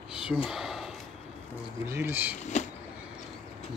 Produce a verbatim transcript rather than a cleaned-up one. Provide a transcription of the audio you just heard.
Все, разбудились.